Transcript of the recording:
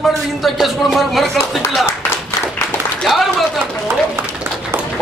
ಮಾಡಿದ್ರೆ ಇಂಥ ಕೇಸ್ಗಳು ಮರುಕಳಿಸ್ತಿದ್ದಿಲ್ಲ. ಯಾರು ಮಾತಾಡ್ತಾರೋ.